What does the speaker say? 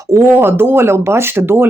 О, доля, от бачите, доля.